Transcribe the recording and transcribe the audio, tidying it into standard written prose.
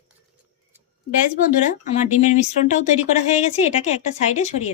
ব্যাস বন্ধুরা, আমার ডিমের মিশ্রণটাও তৈরি করা হয়ে গেছে। এটাকে একটা সাইডে সরিয়ে।